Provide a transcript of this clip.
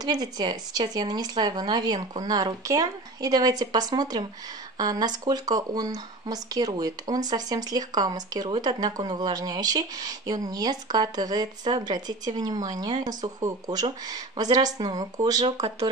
Видите, сейчас я нанесла его на венку на руке. И давайте посмотрим, насколько он маскирует. Он совсем слегка маскирует, однако он увлажняющий, и он не скатывается. Обратите внимание на сухую кожу, возрастную кожу, которая